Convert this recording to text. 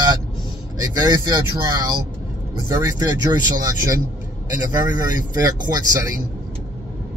A very fair trial with very fair jury selection and a very, very fair court setting.